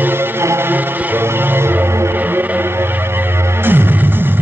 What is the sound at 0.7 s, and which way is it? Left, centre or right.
Music, right.